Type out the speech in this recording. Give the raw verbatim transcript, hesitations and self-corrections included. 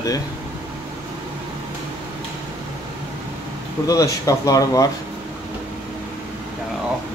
Burada da şkafları var. Yəni alt.